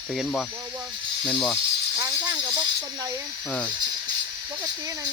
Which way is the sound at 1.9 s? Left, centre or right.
Right.